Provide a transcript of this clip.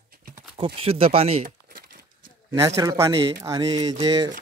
खूप शुद्ध पाणी, नॅचरल पाणी आणि जे.